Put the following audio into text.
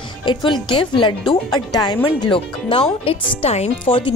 It will give laddu a diamond look. Now it's time for the